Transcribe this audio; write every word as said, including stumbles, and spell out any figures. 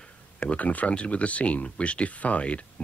They were confronted with a scene which defied